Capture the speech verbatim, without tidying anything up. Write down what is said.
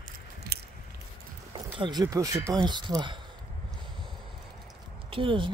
Także proszę Państwa, tyle z